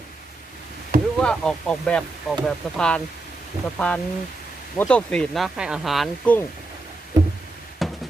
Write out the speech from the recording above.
หรือว่าออกแบบสะพาน water feed นะ ให้อาหารกุ้ง